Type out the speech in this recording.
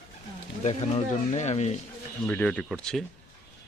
দেখানোর জন্যে আমি ভিডিওটি করছি।